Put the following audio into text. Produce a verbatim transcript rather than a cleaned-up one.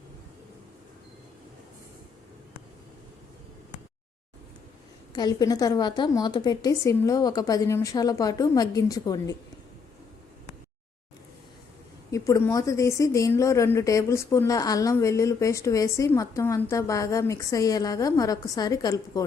కలిపిన తర్వాత మూత పెట్టి సిమ్లో ఒక పది నిమిషాల పాటు మగ్గించుకోండి. ఇప్పుడు మూత తీసి దీనిలో రెండు టేబుల్ స్పూన్ల అల్లం వెల్లుల్లి పేస్ట్ వేసి మొత్తం అంతా బాగా మిక్స్ అయ్యేలాగా మరొకసారి కలుపుకోండి.